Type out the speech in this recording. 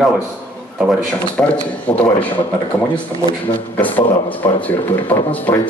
Товарищам из партии, ну, товарищам, это, наверное, коммунистам больше, да, господам из партии РПР Парнас пройти.